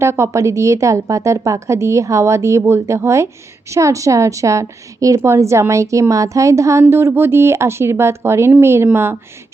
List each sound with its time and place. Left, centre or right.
0.0 s a woman's voice: right